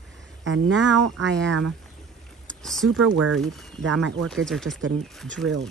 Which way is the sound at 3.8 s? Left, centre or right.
Right.